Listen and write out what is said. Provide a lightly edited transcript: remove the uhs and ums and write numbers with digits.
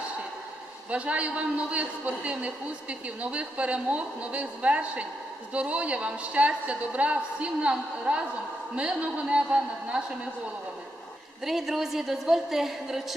Бажаю вам нових спортивних успіхів, нових перемог, нових звершень, здоров'я вам, щастя, добра, всім нам разом, мирного неба над нашими головами. Дорогі друзі, дозвольте вручити.